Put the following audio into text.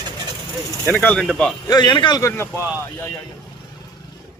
వెనకాల రెండు బా, వెనకాల కొట్టినప్పా. అయ్యా.